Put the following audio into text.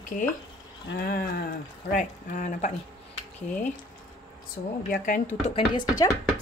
Okey. Alright. Nampak ni. Okey. So, biarkan, tutupkan dia sekejap.